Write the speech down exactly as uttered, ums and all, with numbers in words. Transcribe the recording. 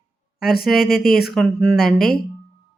అరిసెలు అయితే తీసుకుంటుందండి.